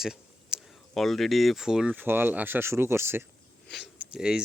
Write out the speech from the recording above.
Already ফুল ফল আসা শুরু করছে। এই।